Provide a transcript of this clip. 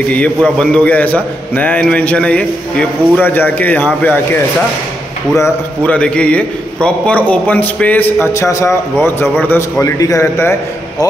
देखिए ये पूरा बंद हो गया, ऐसा नया इन्वेंशन है ये। ये पूरा जाके यहाँ पे आके ऐसा पूरा पूरा देखिए, ये proper open space अच्छा सा बहुत ज़बरदस्त क्वालिटी का रहता है। और।